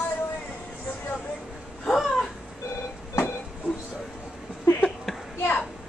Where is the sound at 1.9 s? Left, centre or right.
Centre.